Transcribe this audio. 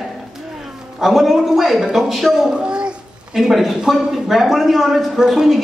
I want to look away, but don't show anybody. Just grab one of the ornaments, first one you